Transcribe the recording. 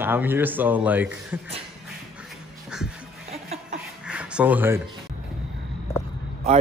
I'm here so like, so hood. All right,